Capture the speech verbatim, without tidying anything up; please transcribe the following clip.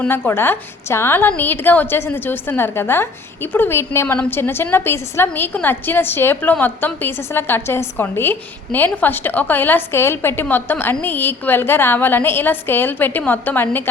ఉన్నా కూడా చాలా నీట్గా వచ్చేసింది, చూస్తున్నారు కదా. ఇప్పుడు వీటిని మనం చిన్న చిన్న పీసెస్లా మీకు నచ్చిన షేప్లో మొత్తం పీసెస్లా కట్ చేసుకోండి. నేను ఫస్ట్ ఒక ఇలా స్కేల్ పెట్టి మొత్తం అన్నీ ఈక్వల్గా రావాలని ఇలా స్కేల్ పెట్టి మొత్తం అన్నీ.